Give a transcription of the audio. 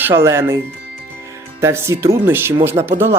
Шалений. Та всі труднощі можна подолати.